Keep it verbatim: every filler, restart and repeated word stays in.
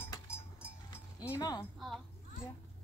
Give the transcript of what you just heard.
ایمان. آه. بیا.